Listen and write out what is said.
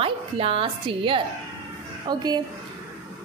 Last year. Okay.